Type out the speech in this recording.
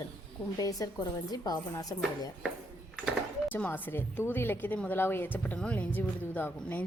கும்பேசர் குறவஞ்சி பாபநாச முதலியார். மற்றும் ஆசிரியர். தூது இலக்கியத்தை முதலாக இயற்றப்பட்ட நூல் நெஞ்சு விடுதூது ஆகும்.